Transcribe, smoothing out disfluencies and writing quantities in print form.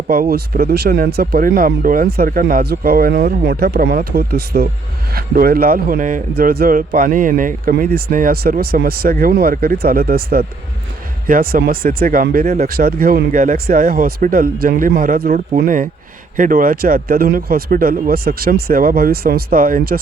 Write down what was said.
पाऊस, प्रदूषण यांचा परिणाम डोळ्यांसारख्या नाजूक अवयवांवर मोठ्या प्रमाणात होत असतो. डोळे लाल होणे, जळजळ, पाणी येणे, कमी दिसणे या सर्व समस्या घेऊन वारकरी चालत असतात. ह्या समस्येचे गांभीर्य लक्षात घेऊन Galaxy I hospital, Jangli Maharaj road, Pune हे डोळ्याचे अत्याधुनिक हॉस्पिटल व सक्षम सेवाभावी संस्था यांच्या.